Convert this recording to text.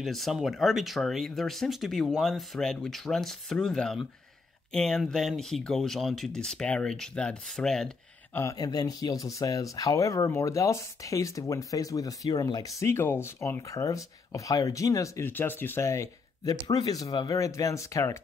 Somewhat arbitrary, there seems to be one thread which runs through them, and then he goes on to disparage that thread. And then he also says, however, Mordell's taste when faced with a theorem like Siegel's on curves of higher genus is just to say, the proof is of a very advanced character.